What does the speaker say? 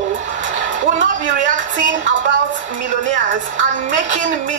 Will not be reacting about millionaires and making.